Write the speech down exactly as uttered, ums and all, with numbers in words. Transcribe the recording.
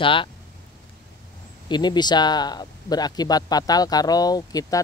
Ini bisa berakibat fatal kalau kita.